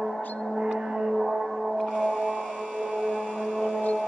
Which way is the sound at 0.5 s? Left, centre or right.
Right.